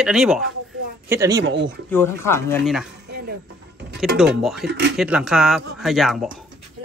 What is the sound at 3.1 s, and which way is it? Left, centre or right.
Music, right.